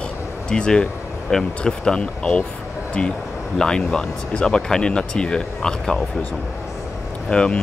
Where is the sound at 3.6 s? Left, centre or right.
Centre.